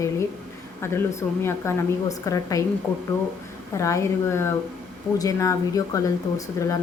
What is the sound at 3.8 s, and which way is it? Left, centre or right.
A woman's voice, centre.